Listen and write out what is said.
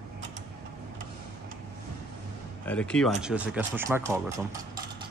Erre kíváncsi leszek, ezt most meghallgatom.